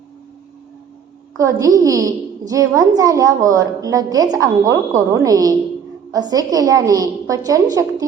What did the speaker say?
कधीही जेवण झाल्यावर लगेच आंघोळ करू नये. असे केल्याने पचनशक्ती.